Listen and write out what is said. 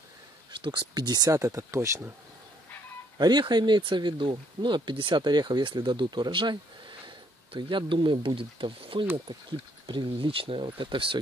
Штук с 50 это точно. Ореха имеется в виду. Ну, а 50 орехов, если дадут урожай, то я думаю, будет довольно-таки приличное вот это все.